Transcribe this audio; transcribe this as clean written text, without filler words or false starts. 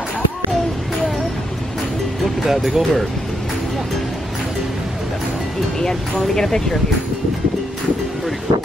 Look at that big old bird. Eat me. I just wanted to get a picture of you. Pretty cool.